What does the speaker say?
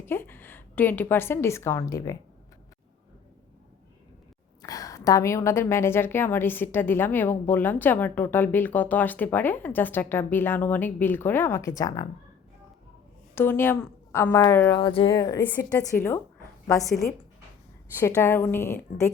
থেকে 20% ডিসকাউন্ট দিবে। তা আমি ওনাদের ম্যানেজারকে আমার রিসিপ্টটা দিলাম এবং বললাম যে আমার টোটাল বিল কত আসতে পারে, জাস্ট একটা বিল, আনুমানিক বিল করে আমাকে জানান। তো উনি আমার যে রিসিপ্টটা ছিল বা স্লিপ, সেটা উনি দেখে।